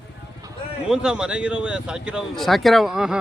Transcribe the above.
ಹ್ಞೂ ಸರ್, ಮನೆಗಿರೋವೆ, ಸಾಕಿರೋ. ಸಾಕಿರೋ, ಹಾಂ.